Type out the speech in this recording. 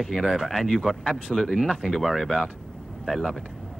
Checking it over, and you've got absolutely nothing to worry about. They love it.